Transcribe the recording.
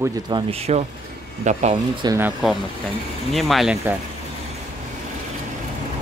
Будет вам еще дополнительная комнатка, не маленькая.